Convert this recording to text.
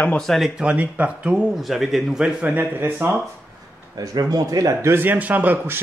Thermostat électronique partout. Vous avez des nouvelles fenêtres récentes. Je vais vous montrer la deuxième chambre à coucher.